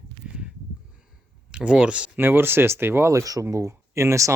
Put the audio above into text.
Ворс. Не ворсистий валик, щоб був. І не сам.